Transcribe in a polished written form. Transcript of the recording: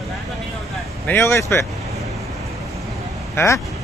नहीं होगा इस पे, हैं?